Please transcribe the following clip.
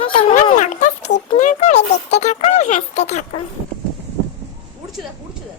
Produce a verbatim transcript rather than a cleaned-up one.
তোমরা ব্লগটা স্কিপ না করে দেখতে থাকো আর হাসতে থাকো। উড়ছে দেখ, উড়ছে দেখ।